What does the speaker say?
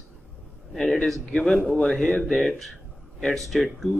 And it is given over here that at state 2